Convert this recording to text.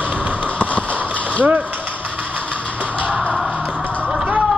Set.